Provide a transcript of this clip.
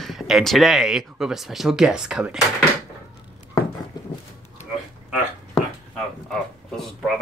And today, we have a special guest coming in. This is Brother.